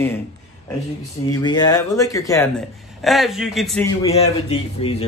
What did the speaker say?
As you can see, we have a liquor cabinet. As you can see, we have a deep freezer.